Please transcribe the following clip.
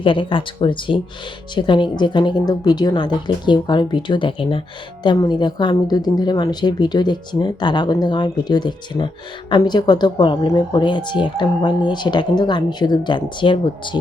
কাজ করছি, সেখানে যেখানে কিন্তু ভিডিও না দেখলে কেউ কারো ভিডিও দেখে না। তেমনই দেখো, আমি দুদিন ধরে মানুষের ভিডিও দেখছি না, তারাও কিন্তু আমার ভিডিও দেখছে না। আমি যে কত প্রবলেমে পড়ে আছি একটা মোবাইল নিয়ে, সেটা কিন্তু আমি শুধু জানছি আর বুঝছি।